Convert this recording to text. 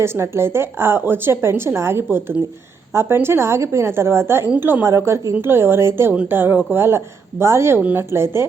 చేసినట్లయితే ఆ వచ్చే పెన్షన్ ఆగిపోతుంది. ఆ పెన్షన్ ఆగిపోయిన తర్వాత ఇంట్లో మరొకరికి, ఇంట్లో ఎవరైతే ఉంటారో, ఒకవేళ భార్య ఉన్నట్లయితే.